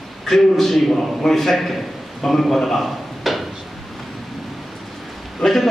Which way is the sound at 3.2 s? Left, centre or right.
Centre.